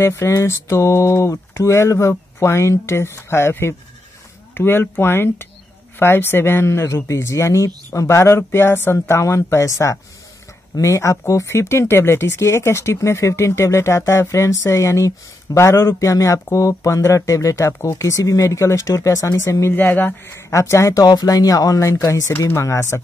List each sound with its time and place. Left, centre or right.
0.0 s speech: left
19.7 s speech: left
21.0 s speech: left